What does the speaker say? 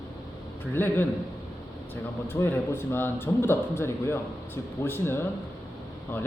블랙은 제가 한번 조회를 해보지만 전부 다 품절이고요. 지금 보시는